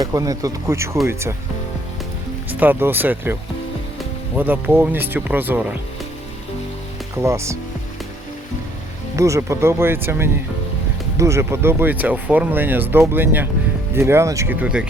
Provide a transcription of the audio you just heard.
Як вони тут кучкуються. Стадо осетрів. Вода повністю прозора. Клас. Дуже подобається мені. Дуже подобається оформлення, здоблення діляночки тут як.